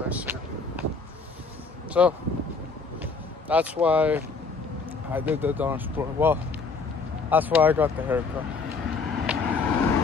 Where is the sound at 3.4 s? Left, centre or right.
Centre.